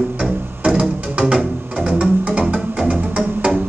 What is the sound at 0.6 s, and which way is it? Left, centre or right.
Music, centre.